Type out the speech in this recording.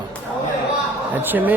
အချစ်မင်း။